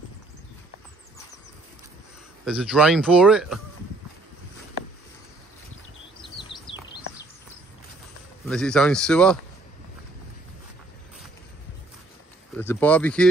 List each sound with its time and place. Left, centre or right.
2.4 s a man's voice: centre
8.5 s a man's voice: centre
12.5 s a man's voice: centre